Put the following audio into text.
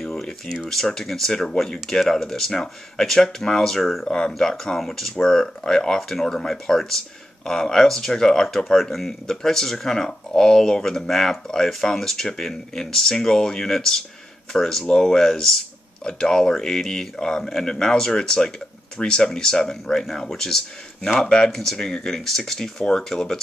If you start to consider what you get out of this. Now, I checked Mouser.com, which is where I often order my parts. I also checked out Octopart, and the prices are kind of all over the map. I have found this chip in single units for as low as $1.80, and at Mouser it's like $3.77 right now, which is not bad considering you're getting 64 kilobits.